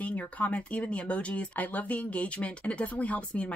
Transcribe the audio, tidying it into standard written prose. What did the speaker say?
Seeing your comments, even the emojis. I love the engagement, and it definitely helps me in my